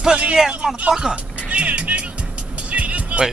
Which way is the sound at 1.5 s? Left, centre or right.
Right.